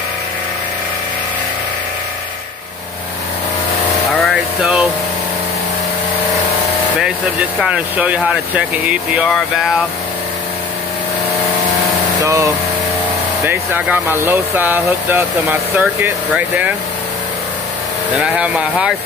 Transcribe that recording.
All right, so basically I'm just kind of show you how to check an EPR valve. So basically I got my low side hooked up to my circuit right there. Then I have my high